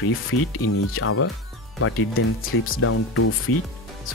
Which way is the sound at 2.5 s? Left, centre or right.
Left.